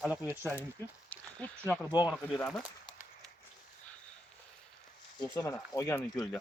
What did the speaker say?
Aloqaga chiqishlaring mumkin. Xuddi shunaqa qilib bog'ini qilib beramiz. Do'stlar, mana olganini ko'ringlar.